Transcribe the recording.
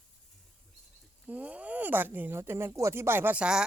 บักนี่เนาะ แต่แม่นกูอธิบายภาษา